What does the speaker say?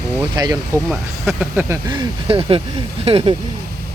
โอ้ใช้จนคุ้มอ่ะ